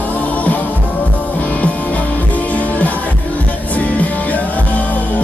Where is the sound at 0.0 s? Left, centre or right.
Left.